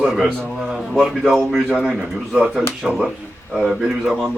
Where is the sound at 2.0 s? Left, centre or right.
Centre.